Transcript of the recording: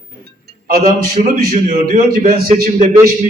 Adam şunu düşünüyor, diyor ki ben seçimde 5